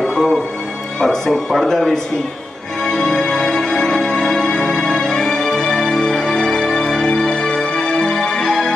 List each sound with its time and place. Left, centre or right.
0.1 s music: centre
1.0 s speech: centre
2.8 s music: centre